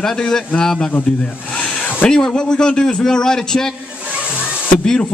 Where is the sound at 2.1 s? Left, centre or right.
Centre.